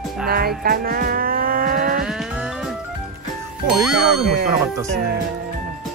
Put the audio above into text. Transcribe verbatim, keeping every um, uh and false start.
ないかな。もうエーアールも引かなかったですね。